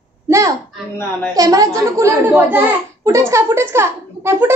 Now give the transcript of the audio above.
নাও। না না, ক্যামেরার জন্য কুলে উঠে বসে। হ্যাঁ, ফুটেজ খা, ফুটেজ খা, হ্যাঁ ফুটেজ।